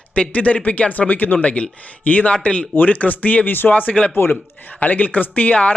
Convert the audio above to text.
തെറ്റിദ്ധരിപ്പിക്കാൻ ശ്രമിക്കുന്നുണ്ടെങ്കിൽ ഈ നാട്ടിൽ ഒരു ക്രിസ്തീയ വിശ്വാസികളെപ്പോലും അല്ലെങ്കിൽ ക്രിസ്തീയ